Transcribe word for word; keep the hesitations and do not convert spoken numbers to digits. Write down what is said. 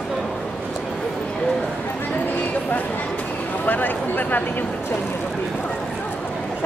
Para i-compare natin yung picture niyo.